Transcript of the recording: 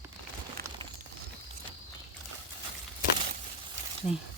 นี่